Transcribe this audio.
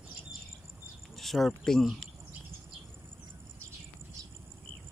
Surfing.